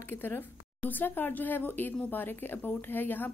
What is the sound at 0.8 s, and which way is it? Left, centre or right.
A woman's voice, left.